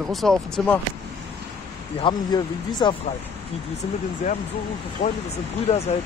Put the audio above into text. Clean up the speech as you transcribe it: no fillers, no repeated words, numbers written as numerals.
Russe auf dem Zimmer, die haben hier Visa frei. Die sind mit den Serben so gut befreundet, das sind Brüder seit